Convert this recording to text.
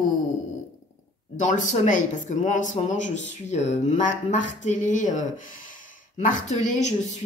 Dans le sommeil, parce que moi en ce moment je suis martelée, je suis.